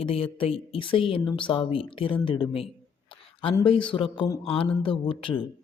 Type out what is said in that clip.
இதயத்தை இசை என்னும் சாவி திறந்திடுமே. அன்பை சுரக்கும் ஆனந்த ஊற்று.